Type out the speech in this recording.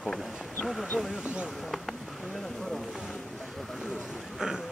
Pobiti.